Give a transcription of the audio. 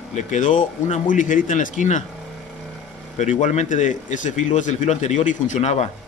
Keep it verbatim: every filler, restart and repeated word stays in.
Le quedó una muy ligerita en la esquina, pero igualmente de ese filo es del filo anterior y funcionaba.